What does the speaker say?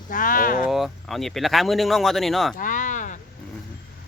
จ้า โอ้เอานี่เป็นราคามือหนึงเนาะงอตัวนี้เนาะ จ้า อืม